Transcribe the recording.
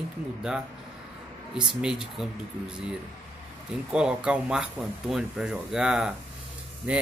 Tem que mudar esse meio de campo do Cruzeiro. Tem que colocar o Marco Antônio para jogar, né?